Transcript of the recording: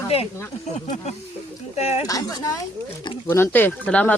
Gunante, salamat.